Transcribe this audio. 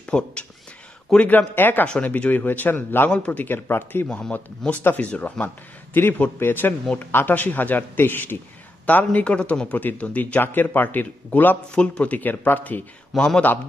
Vote. Kurigram ১ আসনে বিজয়ী হয়েছেন লাঙ্গল প্রতীকের প্রার্থী মোহাম্মদ মুস্তাফিজুর রহমান। তিনি ভোট পেয়েছেন মোট ৮৮,০২৩টি। তার নিকটতম প্রতিদ্বন্দ্বী জাকের পার্টির গোলাপ ফুল প্রতীকের প্রার্থী মোহাম্মদ।